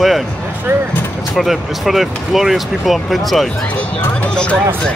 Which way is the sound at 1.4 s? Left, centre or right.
Centre.